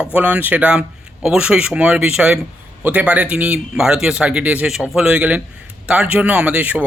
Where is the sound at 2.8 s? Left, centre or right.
Right.